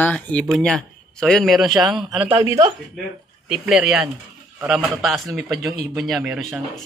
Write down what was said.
Ibon niya. So yun, meron siyang, anong tawag dito? Tipler. Tipler yan. Para matataas lumipad yung ibon niya, meron siyang